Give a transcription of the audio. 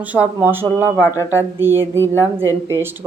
সব মশলা বাটাটা দিয়ে দিলাম, যেন পেস্ট।